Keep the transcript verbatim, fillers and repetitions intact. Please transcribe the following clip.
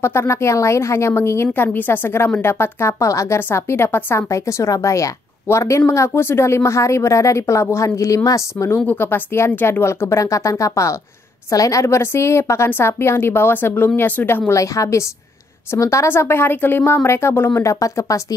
Peternak yang lain hanya menginginkan bisa segera mendapat kapal agar sapi dapat sampai ke Surabaya. Wardin mengaku sudah lima hari berada di Pelabuhan Gilimas menunggu kepastian jadwal keberangkatan kapal. Selain air bersih, pakan sapi yang dibawa sebelumnya sudah mulai habis. Sementara sampai hari kelima mereka belum mendapat kepastian.